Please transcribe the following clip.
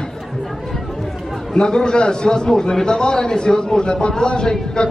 Нагружают всевозможными товарами, всевозможной поклажей, как